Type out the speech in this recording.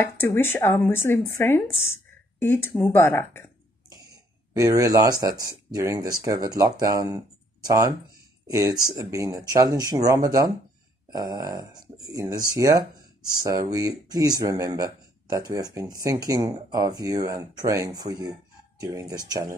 Like to wish our Muslim friends Eid Mubarak. We realize that during this COVID lockdown time, it's been a challenging Ramadan in this year. So we please remember that we have been thinking of you and praying for you during this challenge.